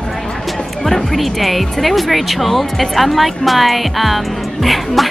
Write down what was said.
What a pretty day. Today was very chilled. It's unlike my